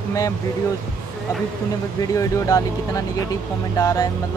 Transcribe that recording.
मैं वीडियोस अभी तूने वीडियो डाली, कितना निगेटिव कमेंट आ रहा है।